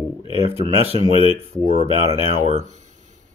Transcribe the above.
After messing with it for about an hour,